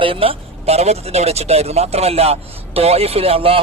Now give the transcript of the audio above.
പറയുന്ന പർവ്വതത്തിന്റെ അവിടെ വെച്ചിട്ടായിരുന്നു. മാത്രമല്ല ത്വായിഫിലെ അള്ളാഹു